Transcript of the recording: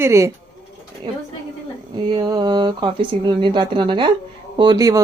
ರೀ. ಅಯ್ಯೋ, ಕಾಫಿ ಸಿಗಲಿಲ್ಲ ನೀನು ರಾತ್ರಿ ನನಗೆ. ಹೋಲಿ.